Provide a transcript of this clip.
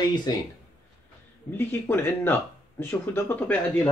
المقاييسين. ملي كيكون عندنا، نشوفوا دابا الطبيعة ديال.